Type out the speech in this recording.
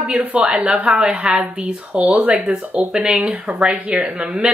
Beautiful. I love how it has these holes, like this opening right here in the middle.